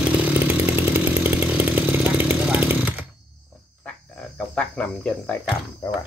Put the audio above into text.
Tắt các bạn, tắt, công tắc nằm trên tay cầm các bạn.